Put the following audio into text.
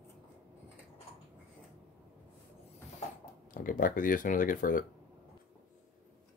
I'll get back with you as soon as I get further.